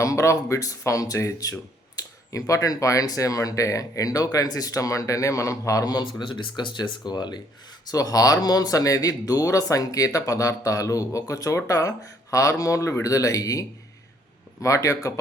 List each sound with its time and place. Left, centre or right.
0.0 s speech: left
7.9 s speech: left